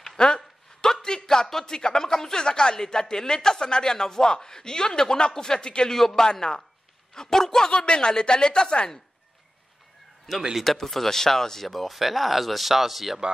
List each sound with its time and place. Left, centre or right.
0.2 s a sound: centre
1.0 s speech: centre
5.9 s speech: centre
7.7 s a woman's voice: left
10.3 s speech: centre